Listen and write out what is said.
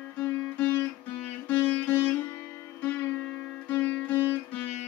(no speech)